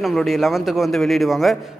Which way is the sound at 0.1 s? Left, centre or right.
Centre.